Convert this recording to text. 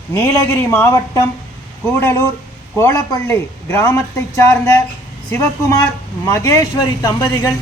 நீலகிரி மாவட்டம் கூடலூர் கோலப்பள்ளி கிராமத்தைச் சார்ந்த சிவகுமார் மகேஸ்வரி தம்பதிகள்.